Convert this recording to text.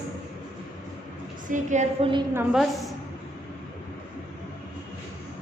See carefully numbers.